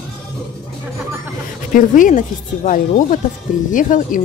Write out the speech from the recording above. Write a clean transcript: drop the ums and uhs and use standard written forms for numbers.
Впервые на фестиваль роботов приехал и